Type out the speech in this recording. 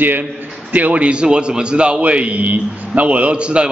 间？第二个问题是我怎么知道位移？那我都知道。